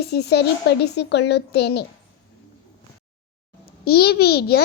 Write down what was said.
ಸರಿಪಡಿಸಿಕೊಳ್ಳುತ್ತೇನೆ. ಈ ವಿಡಿಯೋ.